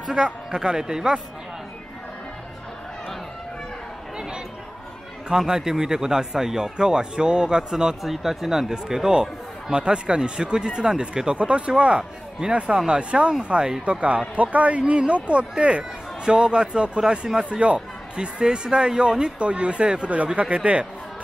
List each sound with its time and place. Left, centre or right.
0.1 s speech: centre
5.4 s speech: centre
8.0 s speech: centre
11.3 s speech: right
14.3 s speech: right
14.8 s speech: right